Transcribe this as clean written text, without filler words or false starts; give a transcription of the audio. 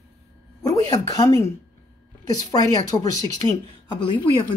What do we have coming this Friday, October 16th? I believe we have a